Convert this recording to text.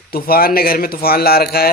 तूफान ने घर में तूफान ला रखा है।